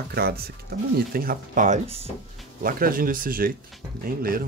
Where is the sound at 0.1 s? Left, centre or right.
Right.